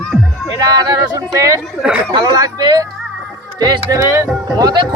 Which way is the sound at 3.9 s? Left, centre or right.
Right.